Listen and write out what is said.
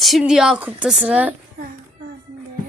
Şimdi Yakup'ta sıra.